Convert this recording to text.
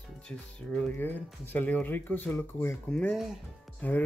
Which is really good. Me salió rico, solo que voy a comer. A ver.